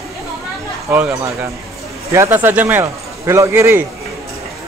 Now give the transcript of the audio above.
Oh, nggak makan. Di atas aja, Mel. Belok kiri.